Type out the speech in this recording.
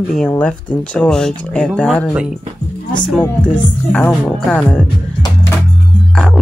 Being left in charge after I done smoked this, I don't know, kind of, I don't